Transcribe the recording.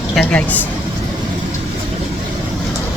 Yan guys.